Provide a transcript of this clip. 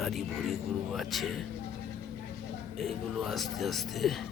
নাড়ি ভুঁড়িগুলো আছে, এইগুলো আস্তে আস্তে।